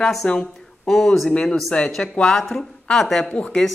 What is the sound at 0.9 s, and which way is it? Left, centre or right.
Speech, centre.